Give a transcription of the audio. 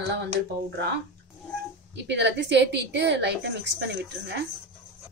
நல்லா வந்து பவுடரா. இப்போ இதெல்லாத்தையும் சேர்த்திட்டு லைட்டாக மிக்ஸ் பண்ணி விட்டுருங்க.